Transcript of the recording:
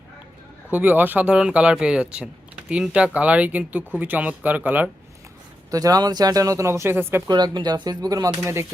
খুবই অসাধারণ কালার পেয়ে যাচ্ছেন। তিনটা কালারই কিন্তু খুবই চমৎকার কালার। তো যারা আমাদের চ্যানেলটা নতুন, অবশ্যই সাবস্ক্রাইব করে রাখবেন। যারা ফেসবুকের মাধ্যমে দেখতে